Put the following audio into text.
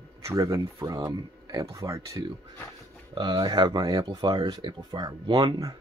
driven from amplifier 2. I have my amplifiers, amplifier 1,